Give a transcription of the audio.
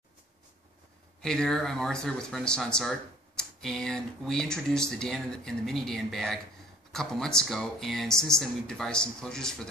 Hey there, I'm Arthur with Renaissance Art, and we introduced the Dan and the Mini Dan bag a couple months ago, and since then we've devised some closures for